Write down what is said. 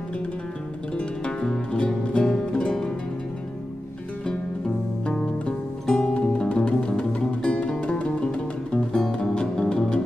(no speech)